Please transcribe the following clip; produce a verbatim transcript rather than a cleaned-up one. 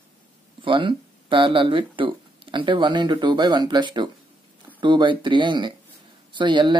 One parallel with two అంటే one into two by one plus two two by three అయింది. So L.